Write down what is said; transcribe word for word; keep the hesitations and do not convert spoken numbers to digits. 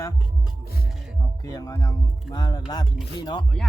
เอาเคียงเอายังมาแล้วลาบกินที่เนาะ